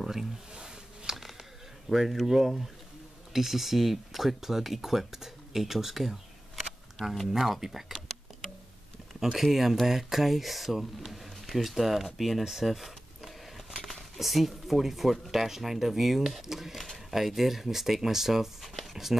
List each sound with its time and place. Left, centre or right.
0.0 s a sound: centre
1.9 s speech: centre
7.6 s speech: centre
9.2 s speech: centre